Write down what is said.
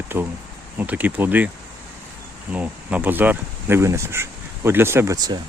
То, ну, такі плоди, ну, на базар не винесеш. От для себе це.